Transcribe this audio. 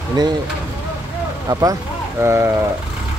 Ini apa?